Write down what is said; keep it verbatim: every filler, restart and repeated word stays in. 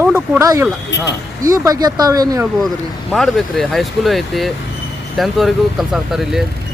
Ground ಕೂಡ ಇಲ್ಲ. ಹಾಂ. ಈ ಬಗ್ಗೆ ತಾವೇನು ಹೇಳ್ಬೋದು ರೀ? ಮಾಡ್ಬೇಕ್ರಿ. ಹೈಸ್ಕೂಲು ಐತಿ, ಟೆಂತ್ವರೆಗೂ ಕಲ್ಸಾಕ್ತಾರೆ ಇಲ್ಲಿ.